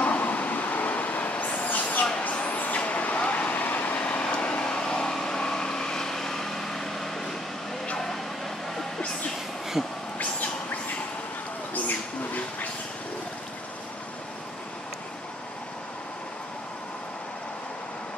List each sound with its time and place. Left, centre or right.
0.0 s vehicle: left
4.0 s vehicle: left; by 7.3 s centre
9.8 s speech: centre
10.1 s bird: left